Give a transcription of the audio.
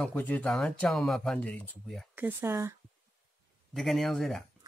ཀུ་ཅོ་དང་ཅང་མ་ཕན་ཟེར་ཡིན་ཚུགས་པ་ཡ། ཀ་ས། དེ་ཀ་ནས་ཡང་ཟེར་ར།